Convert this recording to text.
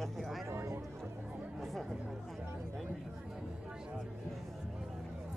Thank you. I don't. Thank you.